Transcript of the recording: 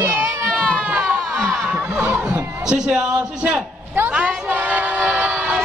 谢谢啊，谢谢。拜拜。